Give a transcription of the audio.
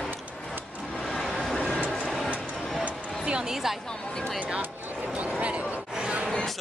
See, on these, I tell them only play a dollar, one credit.